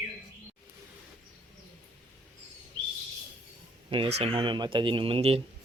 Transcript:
અને છે મોમે માતાજીનું મંદિર.